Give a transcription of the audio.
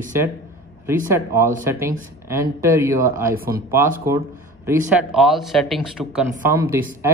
Reset all settings, enter your iPhone passcode, reset all settings to confirm this.